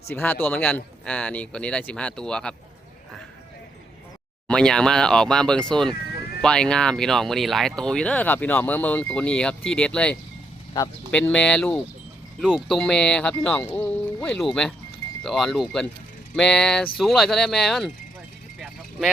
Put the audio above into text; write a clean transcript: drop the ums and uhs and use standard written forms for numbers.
15 ตัวเหมือนกัน นี่ตัวนี้ได้ 15 ตัวครับ มาอย่างมาออกมาเบิงโซนควายงามพี่น้องมื้อนี้หลายตัวอยู่เด้อครับพี่น้องเมืองตัวนี้ครับที่เด็ดเลย ครับเป็นแม่ลูก ลูกตัวแม่ครับพี่น้องโอ้ยลูกแม่ตัวอ่อนลูกกันแม่สูงร้อยเท่าไรแม่มัน แม่